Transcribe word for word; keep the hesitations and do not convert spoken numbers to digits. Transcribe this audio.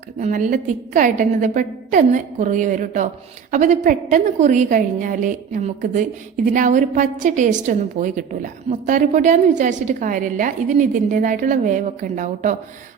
നല്ല തിക്കായിട്ട് തന്നെ ഇത് പെട്ടെന്ന് കുറുകി വരും കേട്ടോ. അപ്പോൾ ഇത് പെട്ടെന്ന് കുറുകി കഴിഞ്ഞാൽ നമുക്കിത് ഇതിന്റെ ആ ഒരു പച്ച ടേസ്റ്റ് ഒന്നും പോയി കിട്ടൂല. മുത്താറിപ്പൊടിയാന്ന് വിചാരിച്ചിട്ട് കാര്യമില്ല, ഇതിന് ഇതിന്റേതായിട്ടുള്ള വേവൊക്കെ ഉണ്ടാവും കേട്ടോ.